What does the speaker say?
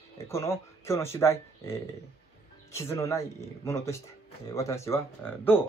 この今日の主題、傷のないものとして、私はどう